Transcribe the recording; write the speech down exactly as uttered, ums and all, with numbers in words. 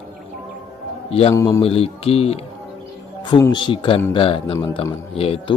yang memiliki fungsi ganda teman-teman, yaitu.